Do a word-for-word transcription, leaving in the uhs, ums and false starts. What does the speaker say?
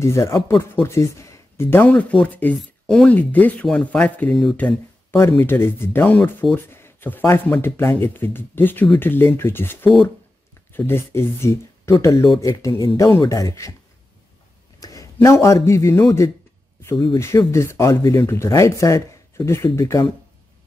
These are upward forces. The downward force is only this one, five kilonewton per meter is the downward force. So five multiplying it with the distributed length, which is four. So this is the total load acting in downward direction. Now R B, we know that, so we will shift this all value to the right side. So this will become